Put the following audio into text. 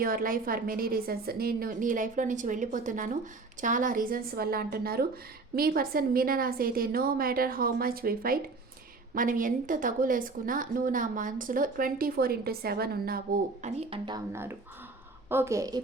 Your life for many reasons. నేను నీ లైఫ్లో నుంచి వెళ్ళిపోతున్నాను చాలా రీజన్స్ వల్ల అంటున్నారు. మీ పర్సన్ మీనరాశి అయితే, no matter how much we fight, మనం ఎంత తగులేసుకున్నా నువ్వు నా మనసులో 24x7 ఉన్నావు అని అంటా ఉన్నారు. ఓకే.